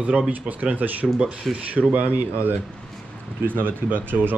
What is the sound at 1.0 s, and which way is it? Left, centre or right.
Speech, right.